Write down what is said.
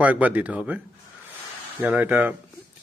কয়েকবার দিতে হবে যেন এটা।